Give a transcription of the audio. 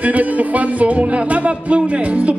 Direktno facu na Lava plune.